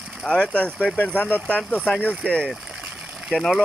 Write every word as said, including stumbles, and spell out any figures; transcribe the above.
Ahorita estoy pensando tantos años que, que no lo